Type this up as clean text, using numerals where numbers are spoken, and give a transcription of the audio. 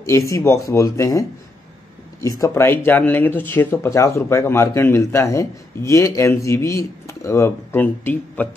AC box बोलते हैं। इसका प्राइस जान लेंगे तो 650 रुपये का मार्केट मिलता है। ये MCB 20